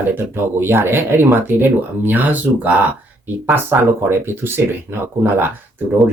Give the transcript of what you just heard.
လည်းတော်တော်ကိုရတယ်။အဲ့ဒီမှာတည်တဲ့လူအများစုကဒီပတ်စလို့ခေါ်တဲ့ပြည်သူစစ်တွေနော်ခုနကသူတို့။